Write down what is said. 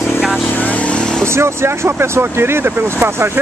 Encaixando. O senhor se acha uma pessoa querida pelos passageiros?